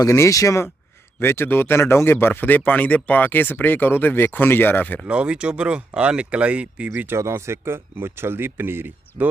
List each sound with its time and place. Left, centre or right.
0.0 s speech: left
1.2 s speech: left
5.0 s speech: centre
7.1 s speech: right